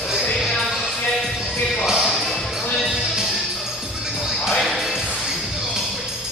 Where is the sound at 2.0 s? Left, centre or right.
Centre.